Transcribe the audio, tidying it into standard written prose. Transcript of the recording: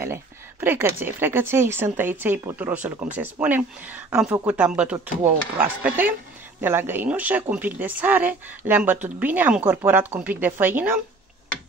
Frecăței, frecăței, sunt tăiței, puturosul, cum se spune. Am bătut ouă proaspete de la găinușă cu un pic de sare, le-am bătut bine, am încorporat cu un pic de făină.